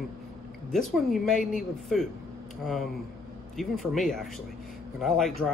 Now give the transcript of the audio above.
This one you may need with food, even for me actually. And I like dry.